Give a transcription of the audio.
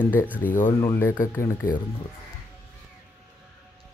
ശ്രീകോവിലിനുള്ളിലേക്കൊക്കെയാണ് കയറുന്നത്.